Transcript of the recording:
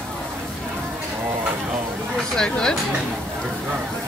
Oh, yum. So good.